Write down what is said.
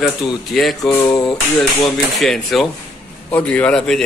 A tutti, ecco io e il buon Vincenzo. Oggi vi vado a vedere.